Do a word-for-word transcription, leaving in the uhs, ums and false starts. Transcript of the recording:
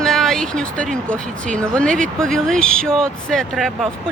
На їхню сторінку офіційну. Вони відповіли, що це треба в